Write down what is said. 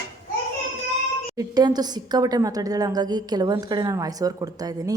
ಚಿಟ್ಟೆ ಅಂತೂ ಸಿಕ್ಕಾಪಟ್ಟೆ ಮಾತಾಡಿದಾಳೆ, ಹಂಗಾಗಿ ಕೆಲವೊಂದು ಕಡೆ ನಾನು ವಾಯ್ಸ್ ಓವರ್ ಕೊಡ್ತಾ ಇದ್ದೀನಿ.